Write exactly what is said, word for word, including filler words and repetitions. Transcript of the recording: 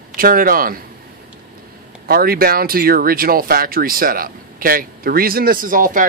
Turn it on. Already bound to your original factory setup. Okay, the reason this is all factory